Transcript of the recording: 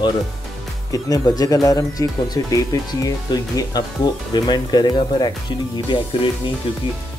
और कितने बजे का अलार्म चाहिए, कौन से डे पे चाहिए, तो ये आपको रिमाइंड करेगा। पर एक्चुअली ये भी एक्यूरेट नहीं, क्योंकि